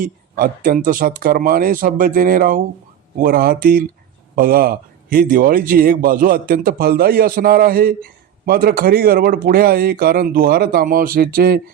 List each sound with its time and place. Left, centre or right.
0.0 s a man's voice: right